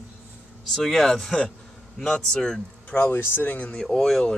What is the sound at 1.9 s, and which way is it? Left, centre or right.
Speech, centre.